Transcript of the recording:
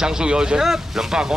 香酥鱿鱼圈200块。